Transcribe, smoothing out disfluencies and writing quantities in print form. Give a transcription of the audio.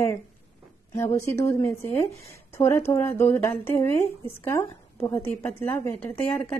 है। अब उसी दूध में से थोड़ा थोड़ा दूध डालते हुए इसका बहुत ही पतला बैटर तैयार कर।